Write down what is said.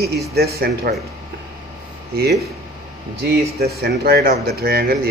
Is the centroid. If G is the centroid of the triangle